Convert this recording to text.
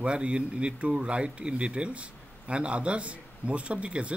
Where you need to write in details, and others, most of the cases.